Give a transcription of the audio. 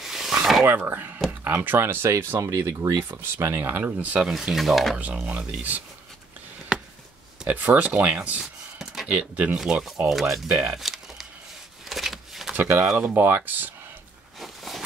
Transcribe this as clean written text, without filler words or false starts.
However, I'm trying to save somebody the grief of spending $117 on one of these. At first glance, it didn't look all that bad. Took it out of the box.